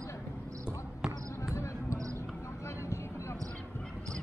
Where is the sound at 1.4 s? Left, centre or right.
Left.